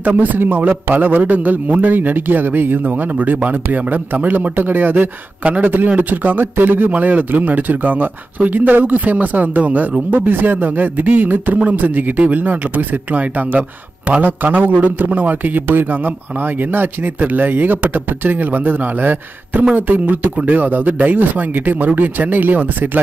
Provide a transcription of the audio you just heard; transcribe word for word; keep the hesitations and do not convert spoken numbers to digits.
தமிழ் சினிமாவில் பல வருடங்கள் முன்னணி நடிகையாகவே இருந்தவங்க நம்மளுடைய பானுப்பிரியா மேடம். தமிழில் மட்டும் கிடையாது, கன்னடத்துலையும் நடிச்சிருக்காங்க, தெலுங்கு மலையாளத்திலும் நடிச்சிருக்காங்க. ஸோ இந்த அளவுக்கு ஃபேமஸாக இருந்தவங்க, ரொம்ப பிஸியாக இருந்தவங்க திடீர்னு திருமணம் செஞ்சுக்கிட்டு வெளிநாட்டில் போய் செட்டில் ஆகிட்டாங்க. பல கனவுகளுடன் திருமண வாழ்க்கைக்கு போயிருக்காங்க. ஆனால் என்ன ஆச்சுன்னே தெரியல, ஏகப்பட்ட பிரச்சனைகள் வந்ததுனால திருமணத்தை முடித்துக்கொண்டு, அதாவது டைவர்ஸ் வாங்கிட்டு மறுபடியும் சென்னையிலேயே வந்து செட்டில்.